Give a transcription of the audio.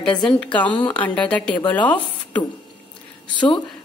Doesn't come under the table of 2. So